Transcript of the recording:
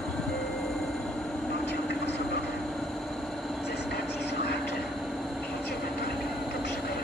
Pociąg osobowy ze stacji Sochaczew jedzie do Toruń.